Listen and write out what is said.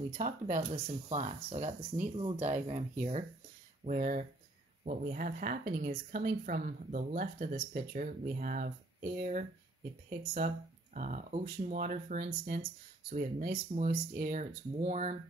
We talked about this in class. So I got this neat little diagram here where what we have happening is coming from the left of this picture, we have air. It picks up ocean water, for instance. So we have nice moist air. It's warm.